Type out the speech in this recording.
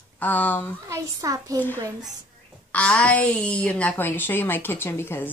I saw penguins. I am not going to show you my kitchen because